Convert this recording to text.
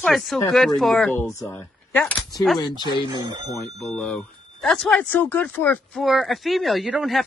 Why it's so good for the bullseye. Yeah. 2-inch aiming point below. That's why it's so good for a female. You don't have